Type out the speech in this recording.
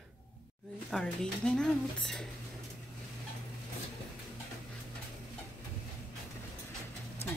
We are leaving out.